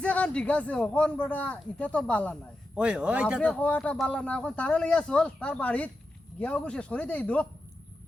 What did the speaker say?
ঠিক আছে, অখন বেটা, ইটা তো বালা নায়। ওই, ওই, ইটা তো কওয়াটা বালা নায়। অখন তারে লইয়া চল, তার বাড়িত গিয়া ওগু শেষ করি দেই দো।